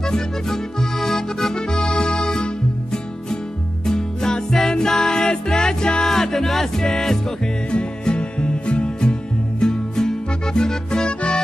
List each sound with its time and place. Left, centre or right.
0.0 s accordion: centre
3.8 s music: centre
7.7 s music: left